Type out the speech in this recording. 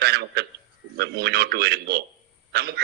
ഒക്കെ മുന്നോട്ട് വരുമ്പോ നമുക്ക്.